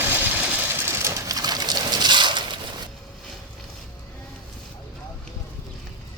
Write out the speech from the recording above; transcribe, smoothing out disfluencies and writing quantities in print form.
(no speech)